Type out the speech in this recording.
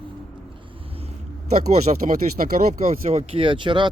Також автоматична коробка у цього Kia Cerato.